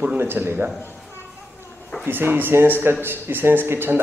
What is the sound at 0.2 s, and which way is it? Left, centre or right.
Speech, right.